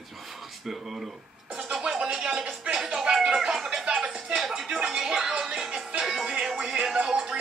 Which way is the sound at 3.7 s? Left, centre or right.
Centre.